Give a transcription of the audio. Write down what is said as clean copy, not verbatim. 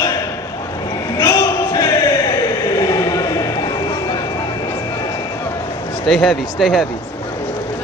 Stay heavy, stay heavy.